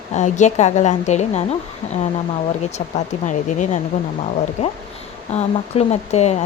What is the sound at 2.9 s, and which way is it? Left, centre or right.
Speech, left.